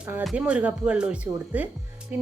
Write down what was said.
ആദ്യം ഒരു കപ്പ് വെള്ളം ഒഴിച്ച് കൊടുത്ത് പിന്നെ